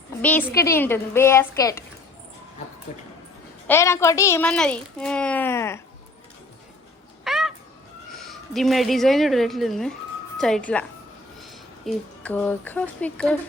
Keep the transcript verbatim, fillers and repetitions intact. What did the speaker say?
Biscuit తింటుంది, biscuit. ఏ, నాకు ఒకటి ఏమన్నది. ఆ. దీని మీద డిజైన్ చూడు ఎట్లుంది. సో ఇట్లా ఇకో కాఫీ కాఫీ.